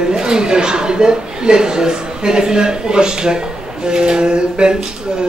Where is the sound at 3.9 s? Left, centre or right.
Right.